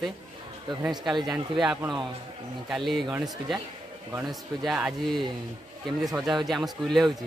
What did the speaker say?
ତ ଫ୍ରେଣ୍ଡସ୍, କାଲି ଜାଣିଥିବେ ଆପଣ, କାଲି ଗଣେଶ ପୂଜା। ଗଣେଶ ପୂଜା ଆଜି କେମିତି ସଜା ହେଉଛି ଆମ ସ୍କୁଲରେ ହେଉଛି।